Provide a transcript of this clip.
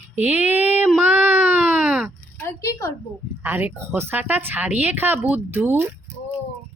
এ মা, আর কি করবো? আরে খোসাটা ছাড়িয়ে খা বুদ্ধু। ও।